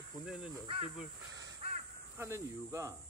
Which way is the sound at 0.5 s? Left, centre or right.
Right.